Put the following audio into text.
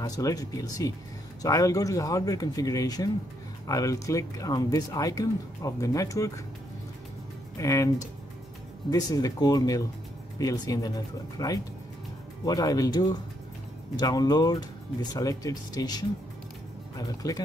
Isolated PLC. So I will go to the hardware configuration. I will click on this icon of the network, and this is the CoreMill PLC in the network, right? What I will do, download the selected station. I will click